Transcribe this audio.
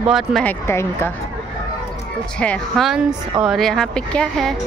बहुत महकता है इनका। कुछ है हंस, और यहाँ पे क्या है?